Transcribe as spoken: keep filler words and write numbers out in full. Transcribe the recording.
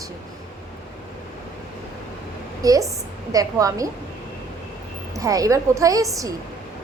S, দেখো আমি, হ্যাঁ, এবার কোথায় এসছি?